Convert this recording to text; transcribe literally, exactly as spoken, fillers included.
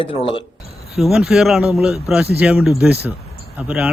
ത്തിനുള്ളത്. Human ഫിഗറാണ് നമ്മൾ ഇപ്രാവശ്യം ചെയ്യാൻ വേണ്ടി ഉദ്ദേശിച്ചത്. അപ്പോൾ.